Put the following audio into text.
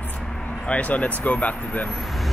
Okay, so let's go back to them.